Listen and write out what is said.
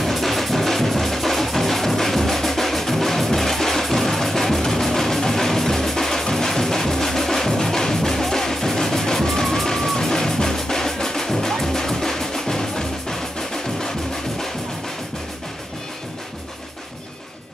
(no speech)